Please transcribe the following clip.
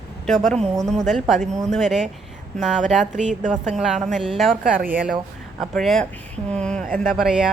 October 3 മുതൽ 13 വരെ നവരാത്രി ദിവസങ്ങളാണെന്ന് എല്ലാവർക്കും അറിയാലോ. അപ്പോൾ എന്താ പറയുക.